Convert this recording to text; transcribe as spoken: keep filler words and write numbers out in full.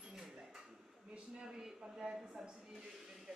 Machinery panchayat subsidy. ഇവർക്ക്.